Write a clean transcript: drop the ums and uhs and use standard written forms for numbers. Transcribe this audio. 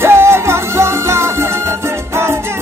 Garzota.